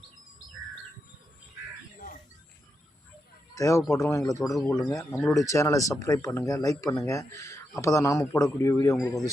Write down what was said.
தேவைப்படுறவங்க எங்களை தொடர்பு கொள்ளுங்கள். நம்மளுடைய சேனலை சப்ஸ்கிரைப் பண்ணுங்கள், லைக் பண்ணுங்கள். அப்போ தான் நாம் போடக்கூடிய வீடியோ உங்களுக்கு வந்து.